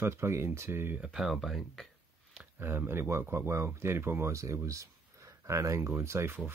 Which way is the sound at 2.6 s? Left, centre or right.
Right.